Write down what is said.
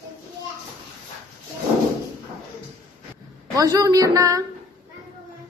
Bonjour ميرنا.